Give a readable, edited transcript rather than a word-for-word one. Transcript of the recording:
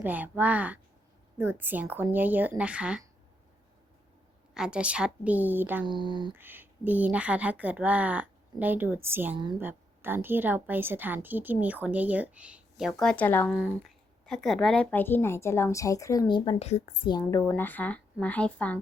แบบว่า ดูดเสียงคนเยอะๆนะคะ อาจจะชัดดีดัง ดีนะคะ ถ้าเกิดว่าได้ดูดเสียงแบบตอนที่เราไปสถานที่ที่มีคนเยอะๆ เดี๋ยวก็จะลอง ถ้าเกิดว่าได้ไปที่ไหนจะลองใช้เครื่องนี้บันทึกเสียงดูนะคะ มาให้ฟัง